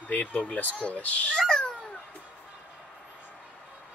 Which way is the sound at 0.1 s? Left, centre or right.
Left.